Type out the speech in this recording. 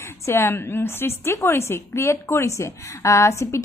সৃষ্টি কৰিছে, ক্ৰিয়েট কৰিছে।